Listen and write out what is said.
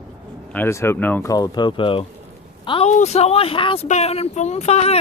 I just hope no one called the popo. Oh, someone house burning from fire.